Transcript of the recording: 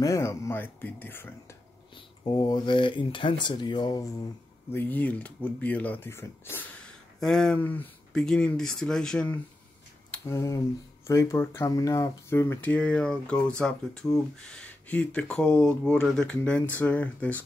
Smell might be different, or the intensity of the yield would be a lot different. Beginning distillation, vapor coming up through material, goes up the tube, heat the cold water, the condenser. There's